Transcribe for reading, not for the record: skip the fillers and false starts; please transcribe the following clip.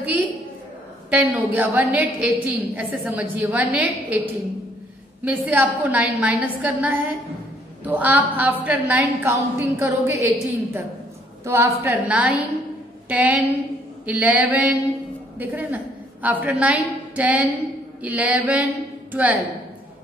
कि 10 हो गया, 1 8 18, ऐसे समझिए 1 8 18 में से आपको 9 माइनस करना है, तो आप आफ्टर 9 काउंटिंग करोगे 18 तक, तो आफ्टर 9 10 11, देख रहे हैं ना, आफ्टर 9 10 11 12।